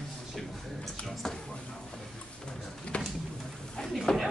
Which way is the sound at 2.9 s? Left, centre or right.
Left.